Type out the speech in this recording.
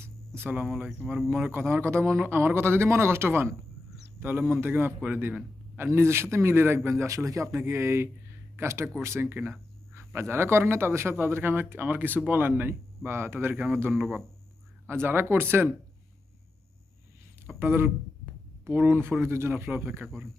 আসসালামু আলাইকুম। আর আমার কথা যদি মনে কষ্ট পান তাহলে মন থেকে মাফ করে দিবেন, আর নিজের সাথে মিলে রাখবেন যে আসলে কি আপনি কি এই কাজটা করছেন কিনা। বা যারা করেন না তাদের সাথে তাদেরকে আমার কিছু বলার নাই, বা তাদেরকে আমার ধন্যবাদ। আর যারা করছেন আপনাদের পূরণ পরিণতির জন্য আপনারা অপেক্ষা করুন।